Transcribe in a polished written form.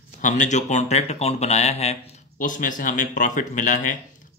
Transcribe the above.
हमने जो contract account बनाया है उसमें से हमें प्रॉफिट मिला है।